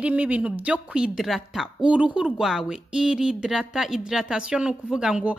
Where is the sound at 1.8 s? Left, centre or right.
Right.